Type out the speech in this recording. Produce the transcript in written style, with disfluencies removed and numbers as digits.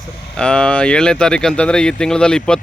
7ನೇ ತಾರೀಕು ಅಂತಂದರೆ ಈ ತಿಂಗಳಲ್ಲಿ.